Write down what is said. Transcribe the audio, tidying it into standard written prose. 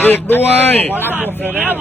อกด้วย